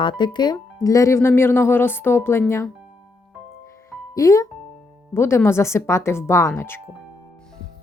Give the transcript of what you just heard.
Для рівномірного розтоплення. І будемо засипати в баночку.